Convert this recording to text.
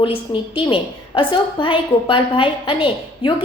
પોલીસની ટીમે અશોકભાઈ, ગોપાલભાઈ અને યોગેશ.